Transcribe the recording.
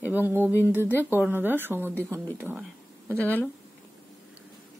এবং ও বিন্দুতে কর্ণদ্বয় সমদ্বিখণ্ডিত হয়। বোঝা গেল?